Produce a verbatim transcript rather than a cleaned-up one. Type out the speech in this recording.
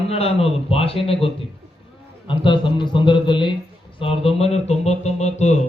ಕನ್ನಡ ಅನ್ನೋದು ಭಾಷೆನೇ ಗೊತ್ತಿಲ್ಲ. ಅಂತ ಸಂದರ್ಭದಲ್ಲಿ ಸಾವಿರದ ಒಂಬೈನೂರ ತೊಂಬತ್ತೊಂಬತ್ತು.